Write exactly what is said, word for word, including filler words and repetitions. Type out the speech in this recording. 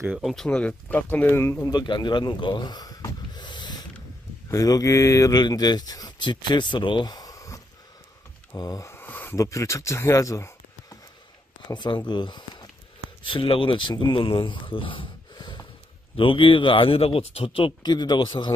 그 엄청나게 깎아낸 언덕이 아니라는 거. 그 여기를 이제 지피에스로 어, 높이를 측정해야죠. 항상 그 신라군의 진급로는 그 여기가 아니라고 저쪽 길이라고 생각하는.